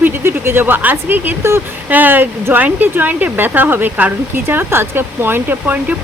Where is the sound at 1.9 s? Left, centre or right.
Right.